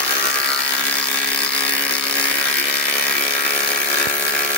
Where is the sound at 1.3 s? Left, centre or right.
Centre.